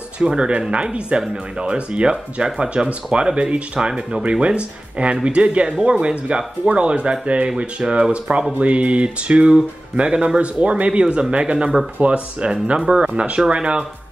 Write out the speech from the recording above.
$297 million. Yep, jackpot jumps quite a bit each time if nobody wins. And we did get more wins. We got $4 that day, which was probably two mega numbers, or maybe it was a mega number plus a number. I'm not sure right now.